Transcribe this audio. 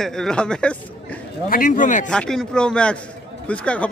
Ramesh 13 Pro Max। 13 Pro Max fuchka.